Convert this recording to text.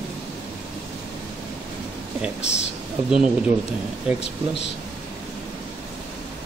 X. अब दोनों को जोड़ते हैं, x plus.